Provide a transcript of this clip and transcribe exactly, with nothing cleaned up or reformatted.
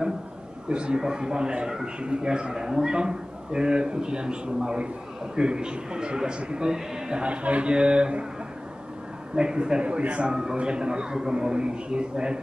Köszönjük azt, hogy van lehetőségünk, ezt már elmondtam, úgyhogy nem is tudom már, hogy a köhögés egy kicsit szóba szakított, tehát hogy megtiszteltetés számunkra, hogy ebben a programban mi is részt vehetünk.